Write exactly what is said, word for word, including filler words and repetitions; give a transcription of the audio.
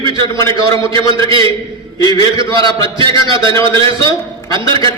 మన గౌరవ ముఖ్యమంత్రికి ఈ వేదిక ద్వారా ప్రత్యేకంగా ధన్యవాదాలు. అందరు.